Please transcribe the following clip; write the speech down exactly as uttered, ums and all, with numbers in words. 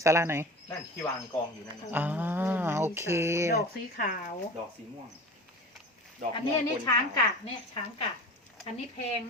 ศาลาไหน นั่นที่วางกองอยู่นั่นน่ะ อ๋อโอเค ดอกสีขาว ดอกสีม่วง ดอก อันนี้อันนี้ช้างกะเนี่ยช้างกะ อันนี้แพง